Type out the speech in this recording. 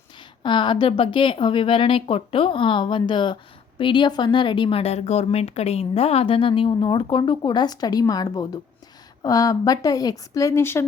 ಅದ್ರ ಬಗ್ಗೆ ವಿವರಣೆ ಕೊಟ್ಟು ಒಂದು PDFನ್ನು ರೆಡಿ ಮಾಡ್ಯಾರ ಗೌರ್ಮೆಂಟ್ ಕಡೆಯಿಂದ. ಅದನ್ನು ನೀವು ನೋಡಿಕೊಂಡು ಕೂಡ ಸ್ಟಡಿ ಮಾಡ್ಬೋದು. But explanation.